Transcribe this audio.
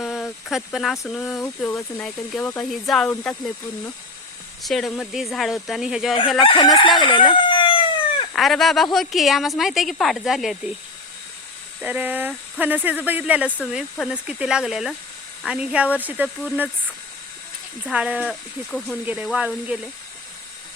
खत पण असून उपयोगच नाही, कारण की बघा ही जाळून टाकले पूर्ण. शेडमध्ये झाड होतं आणि ह्याला फणस लागलेलं. अरे बाबा हो की, आम्हाला माहिती आहे की पाठ झाली ती. तर फणस ह्याचं बघितलेलंच तुम्ही, फणस किती लागलेलं. आणि ह्या वर्षी तर पूर्णच झाड हे होऊन गेले, वाळून गेले.